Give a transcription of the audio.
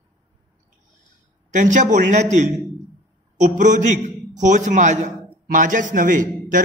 त्यांच्या बोलण्यातील उपरोधिक खोच माझ्याच नव्हे तर.